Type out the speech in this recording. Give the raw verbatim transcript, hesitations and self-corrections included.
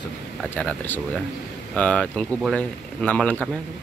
Acara tersebut ya. Uh, Tungku boleh nama lengkapnya?